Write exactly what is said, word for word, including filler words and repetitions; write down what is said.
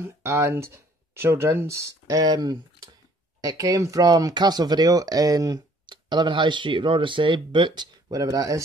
And children's. Um, it came from Castle Video in eleven High Street, Rothesay, Boot, whatever that is.